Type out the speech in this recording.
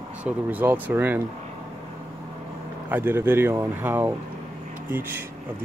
So the results are in. I did a video on how each of